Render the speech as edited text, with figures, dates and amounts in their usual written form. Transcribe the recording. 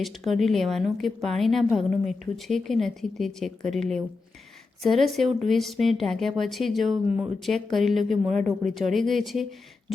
Test કરી લેવાનું કે પાણીના ભાગનું મીઠું છે કે નથી તે ચેક કરી લેવું. સરસ એવું 20 મિનિટ ઢાંક્યા પછી જો ચેક કરી લો કે મૂળા ઢોકળી ચડી ગઈ છે.